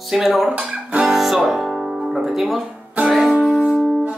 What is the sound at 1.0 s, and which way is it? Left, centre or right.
Music, centre.